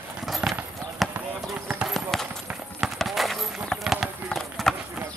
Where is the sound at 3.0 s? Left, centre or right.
Centre.